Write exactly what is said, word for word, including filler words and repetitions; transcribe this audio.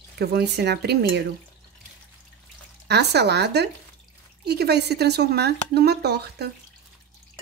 Que eu vou ensinar primeiro a salada e que vai se transformar numa torta.